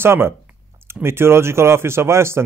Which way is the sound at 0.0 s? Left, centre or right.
Right.